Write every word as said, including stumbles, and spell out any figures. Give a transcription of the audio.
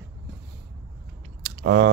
Uh,